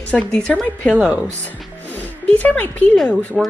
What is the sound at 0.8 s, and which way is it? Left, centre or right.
Speech, centre.